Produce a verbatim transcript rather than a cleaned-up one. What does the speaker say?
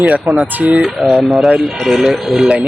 এখন আছি নড়াইল রেলে রেল লাইনে।